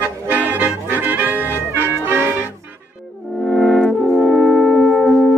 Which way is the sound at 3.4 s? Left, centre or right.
Centre.